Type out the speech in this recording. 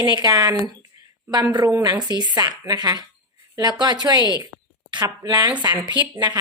ในการ บำรุงหนังศีรษะนะคะ แล้วก็ช่วยขับล้างสารพิษนะคะ